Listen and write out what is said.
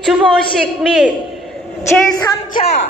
추모식 및 제3차.